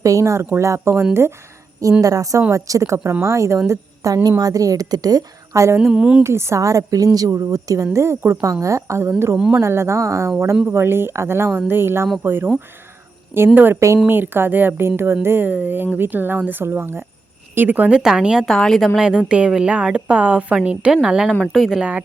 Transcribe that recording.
பெயினாக இருக்கும்ல, அப்போ வந்து இந்த ரசம் வச்சதுக்கப்புறமா இதை வந்து தண்ணி மாதிரி எடுத்துட்டு அதில் வந்து மூங்கில் சாறை பிழிஞ்சு ஊற்றி வந்து கொடுப்பாங்க. அது வந்து ரொம்ப நல்லதான். உடம்பு வலி அதெல்லாம் வந்து இல்லாமல் போயிடும், எந்த ஒரு பெயினுமே இருக்காது அப்படின்ட்டு வந்து எங்கள் வீட்டிலலாம் வந்து சொல்லுவாங்க. இதுக்கு வந்து தனியாக தாளிதம்லாம் எதுவும் தேவையில்லை. அடுப்பை ஆஃப் பண்ணிவிட்டு நல்லெண்ணெய் மட்டும் இதில் ஆட்.